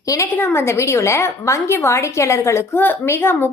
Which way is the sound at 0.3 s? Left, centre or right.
Left.